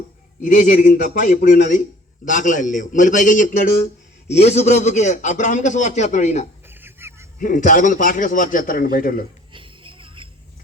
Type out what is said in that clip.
ఇదే జరిగింది తప్ప ఎప్పుడు ఉన్నది దాఖలాలు లేవు. మళ్ళీ పైగా ఏం చెప్తున్నాడు? యేసు ప్రభుకి అబ్రహాంకే సువార్త చేస్తున్నాడు ఈయన. చాలామంది పాటలుగా సువార్త చేస్తారండి బయట వాళ్ళు.